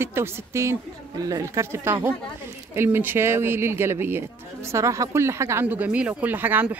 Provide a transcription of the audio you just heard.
66 الكارت بتاعه اهو، المنشاوي للجلابيات. بصراحة كل حاجة عنده جميلة وكل حاجة عنده.